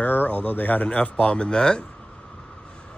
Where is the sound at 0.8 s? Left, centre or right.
Left.